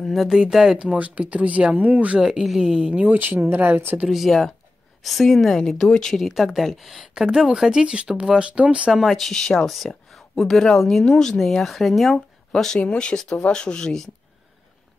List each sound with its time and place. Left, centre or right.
0.0 s a woman's voice: centre
0.7 s speech: right
2.1 s speech: centre
2.9 s speech: right
3.2 s speech: right
4.1 s a woman's voice: centre
6.1 s a woman's voice: centre
7.8 s speech: centre
8.9 s speech: centre
9.7 s a woman's voice: centre
12.8 s speech: centre